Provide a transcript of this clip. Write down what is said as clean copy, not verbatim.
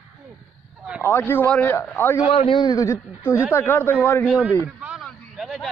آکی کوں واری، آکی واری نہیں ہوندی، توں جتنا کر تیکوں واری نہیں ہوندی۔